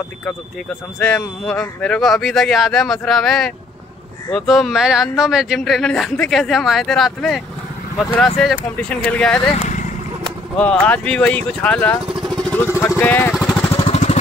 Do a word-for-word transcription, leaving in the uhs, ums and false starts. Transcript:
दिक्कत होती है कसम से। मेरे को अभी तक याद है मथुरा में, वो तो मैं जानता हूँ, मैं जिम ट्रेनर जानते कैसे हम आए थे रात में मथुरा से जब कंपटीशन खेल के आए थे। और आज भी वही कुछ हाल रहा, रोज थक गए हैं।